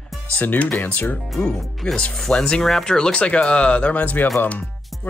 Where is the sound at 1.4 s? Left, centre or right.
Centre.